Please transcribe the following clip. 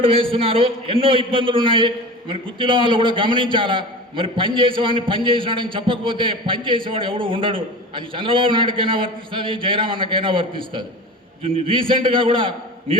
వేస్తున్నారు, ఎన్నో ఇబ్బందులు ఉన్నాయి. మరి గుత్తిలో వాళ్ళు కూడా గమనించాలా. మరి పని చేసేవాడిని పని చేసినాడని చెప్పకపోతే పని చేసేవాడు ఎవడు ఉండడు. అది చంద్రబాబు నాయుడుకైనా వర్తిస్తుంది, జయరాం అన్నకైనా వర్తిస్తుంది. రీసెంట్గా కూడా.